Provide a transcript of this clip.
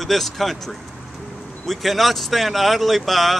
This country. We cannot stand idly by.